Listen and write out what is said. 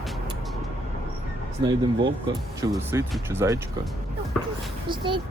Знайдемо вовка, чи лисицю, чи зайчика.